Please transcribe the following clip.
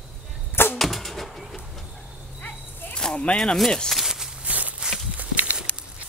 Oh man, I missed.